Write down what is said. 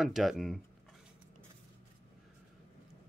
Dutton.